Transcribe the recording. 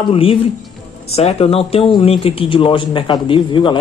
Livre, certo? Eu não tenho um link aqui de loja do Mercado Livre, viu, galera?